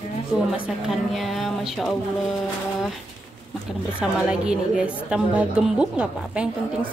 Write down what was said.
Tuh masakannya, Masya Allah. Makan bersama lagi nih guys. Tambah gembuk nggak apa-apa, yang penting.